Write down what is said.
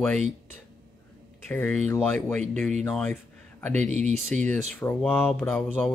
Weight carry, lightweight duty knife. I did EDC this for a while, but I was always